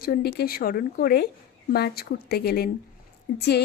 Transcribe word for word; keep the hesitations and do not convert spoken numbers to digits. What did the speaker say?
চণ্ডীকে স্মরণ করে মাছ কুটতে গেলেন। যে।